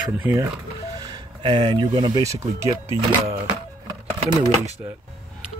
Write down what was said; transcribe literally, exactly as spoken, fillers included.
From here, and you're gonna basically get the, uh, let me release that.